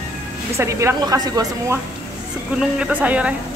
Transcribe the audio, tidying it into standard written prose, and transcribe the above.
Bisa dibilang lo kasih gue semua segunung gitu sayurnya.